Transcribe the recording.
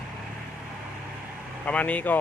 ประมาณนี้ก็